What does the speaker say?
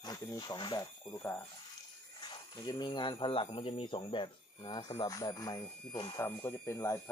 มันจะมีสองแบบคุณลูกค้า มันจะมีงานพันหลักมันจะมีสองแบบนะสำหรับแบบใหม่ที่ผมทำก็จะเป็นลาย